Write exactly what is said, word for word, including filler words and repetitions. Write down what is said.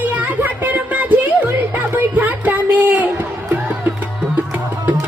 ঘাটের মাঝি উল্টা বৈঠা টানে।